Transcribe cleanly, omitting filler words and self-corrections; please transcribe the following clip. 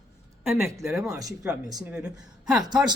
Emeklilere maaş ikramiyesini veriyor. Ha, karşı.